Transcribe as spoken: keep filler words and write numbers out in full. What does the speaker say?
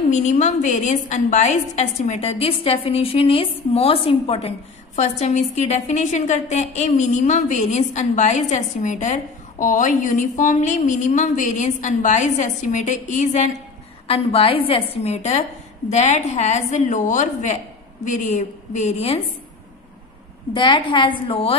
Minimum variance unbiased estimator. This definition is most important. First हम इसकी definition करते हैं। A minimum variance unbiased estimator or uniformly minimum variance unbiased estimator is an unbiased estimator that has a lower variance that has lower.